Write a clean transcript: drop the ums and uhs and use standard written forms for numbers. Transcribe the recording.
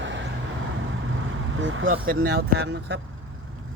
ดูเพื่อเป็นแนวทางนะครับ